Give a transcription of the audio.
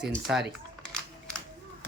સારી.